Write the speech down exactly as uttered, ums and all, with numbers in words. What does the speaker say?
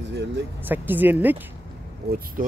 Sakkiz ellik. Sakkiz yuz ellik. O'ttiz to'rt.